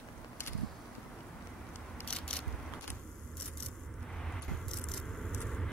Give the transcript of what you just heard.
(no speech)